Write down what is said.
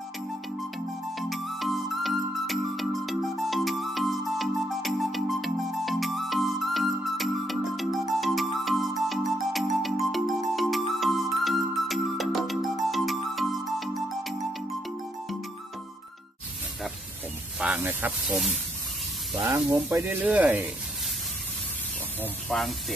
นะครับห่มฟางนะครับห่ม ฟางห่มไปเรื่อยๆ พอห่มฟางเสร็จ